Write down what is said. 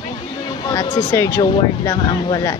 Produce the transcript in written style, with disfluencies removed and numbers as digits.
At si Sir Joward lang ang wala.